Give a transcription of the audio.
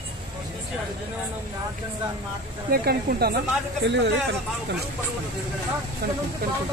నేను కనుక్కుంటానా, తెలియదు, అది కనుక్కుంటాను.